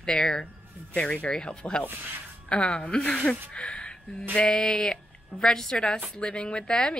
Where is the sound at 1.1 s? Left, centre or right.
Left.